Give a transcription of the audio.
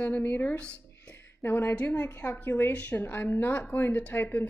Centimeters. Now when I do my calculation, I'm not going to type in